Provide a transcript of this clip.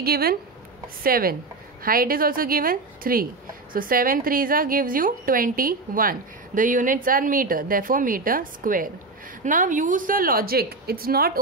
Given 7. Height is also given 3. So 7 3s gives you 21. The units are meter, therefore meter square. Now use the logic. It's not